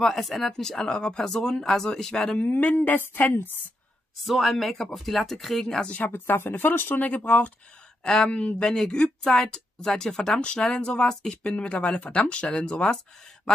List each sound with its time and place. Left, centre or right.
0.0 s speech: centre
0.5 s speech: centre
2.3 s speech: left
4.2 s speech: centre
6.0 s speech: left
7.2 s speech: left
8.0 s speech: left
8.6 s speech: centre
10.4 s speech: left